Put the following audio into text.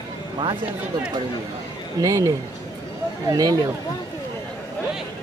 5000 से तो ऊपर ही लिया। नहीं नहीं, नहीं लियो।